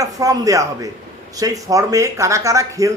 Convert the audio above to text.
Form দেওয়া হবে, সেই ফর্মে কারা কারা খেলতে।